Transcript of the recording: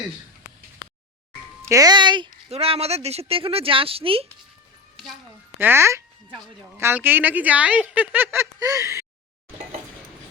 এই তোরা আমাদের দেশের তো এখনো যাসনি? হ্যাঁ, কালকেই নাকি যায়।